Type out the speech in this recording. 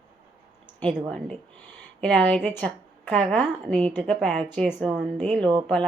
ఇదిగోండి, ఇలాగైతే చక్కగా నీట్గా ప్యాక్ చేసి ఉంది. లోపల.